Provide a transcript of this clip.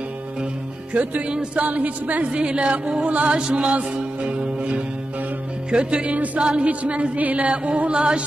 Kötü insan hiç menzile ulaşmaz. Kötü insan hiç menzile ulaşmaz.